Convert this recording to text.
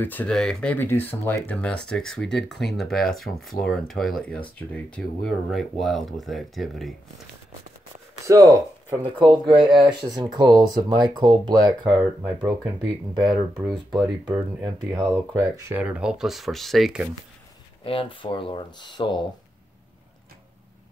Today, maybe do some light domestics. We did clean the bathroom floor and toilet yesterday too. We were right wild with activity. So, from the cold gray ashes and coals of my cold black heart, my broken, beaten, battered, bruised, bloody, burdened, empty, hollow, cracked, shattered, hopeless, forsaken, and forlorn soul.